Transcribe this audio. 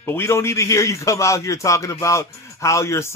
But we don't need to hear you come out here talking about how you're